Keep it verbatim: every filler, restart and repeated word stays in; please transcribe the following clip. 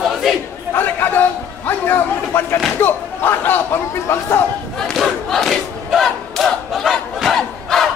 Tarik Adang hanya mengedepankan ego para pemimpin bangsa. Hancur habis dan.